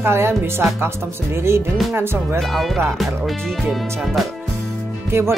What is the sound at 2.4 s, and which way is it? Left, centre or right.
Speech, centre.